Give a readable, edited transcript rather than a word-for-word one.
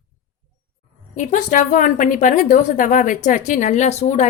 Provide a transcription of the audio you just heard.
இப்போ stove on பண்ணி பாருங்கள், தோசை தவா வச்சாச்சு. நல்லா சூடாக.